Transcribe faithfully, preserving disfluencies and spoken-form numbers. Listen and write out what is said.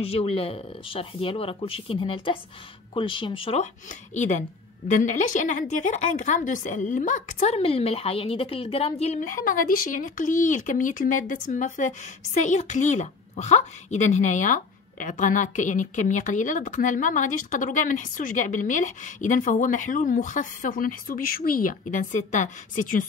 نجيو للشرح ديالو، راه كلشي كاين هنا لتحت، كلشي مشروح. إذا درنا علاش؟ لأن عندي غير un gramme de sel، الماء أكثر من الملحة، يعني داك الغرام ديال الملحة ما غاديش، يعني قليل، كمية المادة تما في السائل قليله. واخا، إذا هنايا عطانا يعني كمية قليله، لا دقنا الماء ما غاديش نقدروا كاع ما نحسوش كاع بالملح. إذا فهو محلول مخفف ولا نحسوا به شوية. إذا c'est c'est une.